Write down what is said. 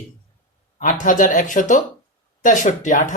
8163।